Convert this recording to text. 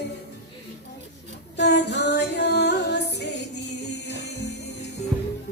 Ben hala seni.